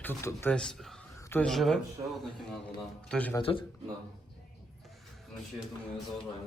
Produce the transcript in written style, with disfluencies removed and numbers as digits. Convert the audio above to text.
Тут десь хтось живе? Ще одна кімната, да. Хтось живе тут? Да. Значить, я думаю, я заважаю.